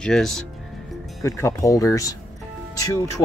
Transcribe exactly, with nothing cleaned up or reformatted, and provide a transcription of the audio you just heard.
Good cup holders. Two twelve.